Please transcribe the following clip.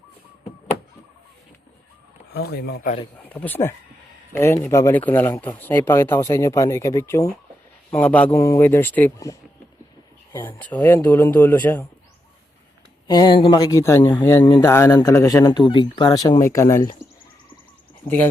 Okay mga pare ko, tapos na. So ayan, ibabalik ko na lang to. So ipakita ko sa inyo paano ikabit yung mga bagong weather strip. Ayan. So ayan, dulong-dulo siya. Ayan, kung makikita nyo, ayan, yung daanan talaga siya ng tubig. Para siyang may kanal. Hindi.